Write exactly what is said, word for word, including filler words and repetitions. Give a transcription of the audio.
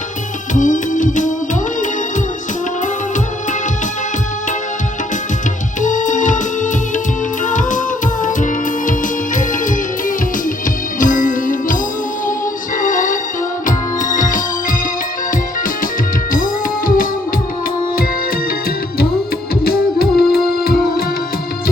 বলবো বলবো সবার, তুমি আমারে বলবো শতবার। ও আমার বন্ধু গো।